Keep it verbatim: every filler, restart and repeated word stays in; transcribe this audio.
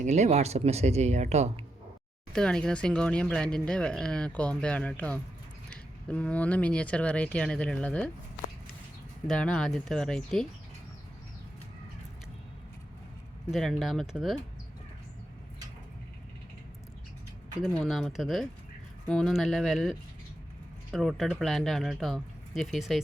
അല്ലെങ്കിൽ WhatsApp message ചെയ്യുക കേട്ടോ. ഇത് കാണിക്കുന്ന സിങ്കോണിയം പ്ലാന്റിന്റെ കോമ്പയാണ് കേട്ടോ. മൂന്ന് മിനിയേച്ചർ വെറൈറ്റിയാണ് ഇതിലുള്ളത്. ഇതാണ് ആദ്യത്തെ വെറൈറ്റി, ഇത് രണ്ടാമത്തത്, ഇത് മൂന്നാമത്തത്. മൂന്ന് നല്ല well rooted plant ആണ് കേട്ടോ. Gephi size.